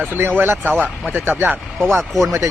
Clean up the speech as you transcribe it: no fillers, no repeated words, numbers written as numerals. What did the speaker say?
สลิงเอาไว้รัดเสาอ่ะมันจะจับยากเพราะว่าโคนมันจะ